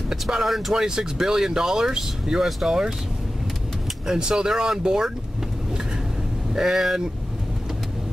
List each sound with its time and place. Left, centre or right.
0.1 s speech: centre
4.1 s speech: centre
6.5 s speech: centre